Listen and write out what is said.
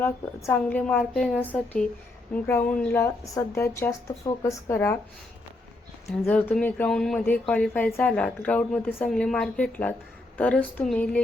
चांगले मार्क येण्यासाठी ग्राउंडला सध्या जास्त फोकस करा. जर तुम्ही ग्राउंडमध्ये क्वालिफाय झालात, ग्राउंडमध्ये चांगले मार्क घेतलात, तरच तुम्ही.